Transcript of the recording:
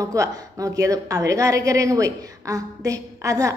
നോക്കിയതും അവർ കാറി കയറി അങ്ങ് പോയി. ആ ദേ അതാ.